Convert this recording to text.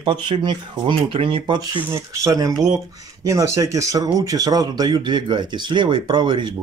Подшипник, внутренний подшипник, сайлентблок и на всякий случай сразу даю две гайки с левой и правой резьбой.